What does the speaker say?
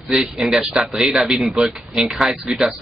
Sich in der Stadt Rheda-Wiedenbrück im Kreis Gütersloh.